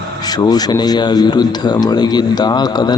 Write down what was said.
ಶೋಷಣೆಯ ವಿರುದ್ಧ ಮೊಳಗಿದ್ದ ಕದನ.